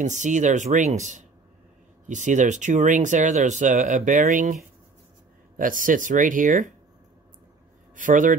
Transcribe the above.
Can see there's rings. You see there's two rings there. There's a bearing that sits right here. Further